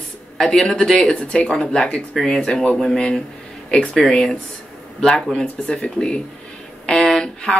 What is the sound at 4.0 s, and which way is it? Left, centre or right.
Speech, centre.